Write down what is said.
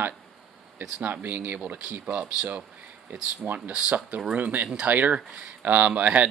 It's not being able to keep up, so it's wanting to suck the room in tighter. I had